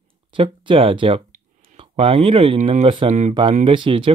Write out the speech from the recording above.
적자적. 왕위를 잇는 것은 반드시.